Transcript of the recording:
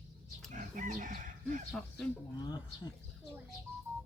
เอากิน ว้า